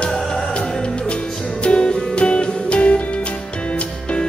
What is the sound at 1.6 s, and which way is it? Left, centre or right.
Music, left.